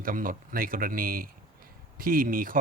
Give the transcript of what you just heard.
กำหนดในกรณี ที่มีข้อ